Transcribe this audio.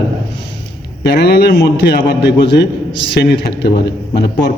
প্যারালালের মধ্যে আবার দেখবো যে শ্রেণী থাকতে পারে, মানে পর।